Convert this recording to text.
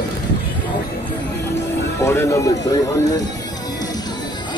Order number 300.